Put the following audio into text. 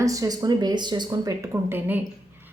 చేసుకొని బేస్ చేసుకొని పెట్టుకుంటేనే.